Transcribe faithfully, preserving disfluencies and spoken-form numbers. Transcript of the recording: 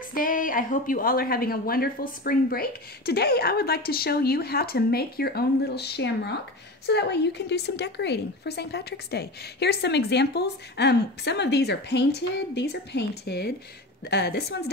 Day. I hope you all are having a wonderful spring break. Today I would like to show you how to make your own little shamrock so that way you can do some decorating for Saint Patrick's Day. Here's some examples. Um, some of these are painted. These are painted. Uh, this one's